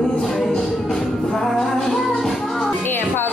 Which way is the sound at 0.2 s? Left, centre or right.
Centre.